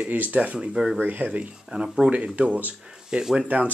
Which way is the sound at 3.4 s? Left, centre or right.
Right.